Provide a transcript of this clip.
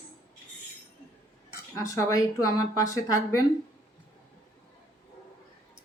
আর সবাই একটু আমার পাশে থাকবেন।